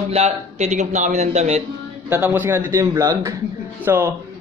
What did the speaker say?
Titiklop na kami ng damit. Tatapusin ko na dito yung vlog. So,